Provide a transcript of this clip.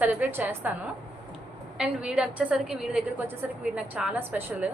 Celebrate చేస్తాను. And వీడి దగ్గరికి వచ్చేసరికి వీడు నాకు చాలా స్పెషల్.